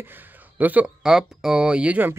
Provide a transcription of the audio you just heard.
दोस्तों आप ये जो।